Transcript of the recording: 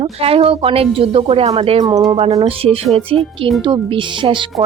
যাই হোক, অনেক যুদ্ধ করে আমাদের মোমো বানানো শেষ হয়েছে, কিন্তু বিশ্বাস।